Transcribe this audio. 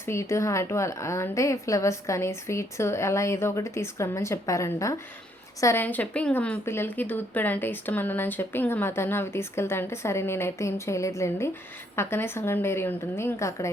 Sweet, hot అంటే flowers కానీ sweets అలా ఏదో ఒకటి తీసుకురమ్మని చెప్పారంట. సరే అని చెప్పి ఇంకా మా పిల్లలకి దూద్ పేడ అంటే ఇష్టం అన్నానని చెప్పి ఇంకా మా తను అవి తీసుకెళ్తా అంటే సరే నేనైతే ఏం చేయలేదులేండి, పక్కనే సంగం డైరీ ఉంటుంది, ఇంకా అక్కడ.